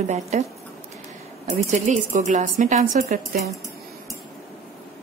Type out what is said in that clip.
Batter. अभी चलिए इसको ग्लास में ट्रांसफर करते हैं।